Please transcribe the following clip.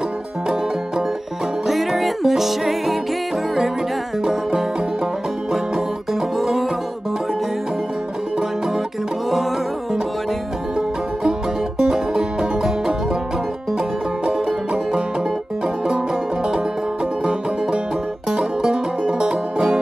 Laid her in the shade, gave her every dime I made. What more can a poor old boy do? What more can a poor old boy do?